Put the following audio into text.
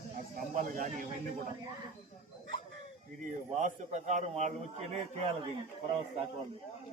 ఆ స్తంభాలు కానీ ఇవన్నీ కూడా ఇది వాస్తు ప్రకారం వాళ్ళు వచ్చినే చేయాలి దీన్ని పురావస్తు శాఖ వాళ్ళు.